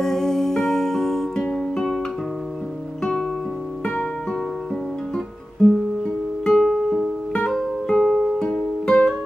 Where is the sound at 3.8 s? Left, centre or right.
Centre.